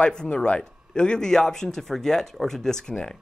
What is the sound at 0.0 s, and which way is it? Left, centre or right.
Speech, centre.